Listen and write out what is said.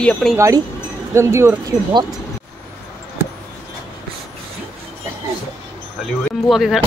ये अपनी गाड़ी गंदी हो रखी है बहुत। बुआ के घर।